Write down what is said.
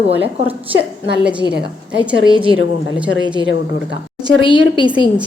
അതുപോലെ കുറച്ച് നല്ല ജീരകം, ചെറിയ ജീരകം ഉണ്ടല്ലോ, ചെറിയ ജീരകം ഇട്ട് കൊടുക്കാം. ചെറിയൊരു പീസ് ഇഞ്ചി.